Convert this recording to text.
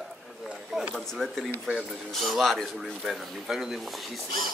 La barzelletta dell'inferno, ce ne sono varie sull'inferno, l'inferno dei musicisti.